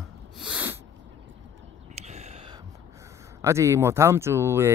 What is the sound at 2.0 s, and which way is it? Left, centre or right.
Whispering, right.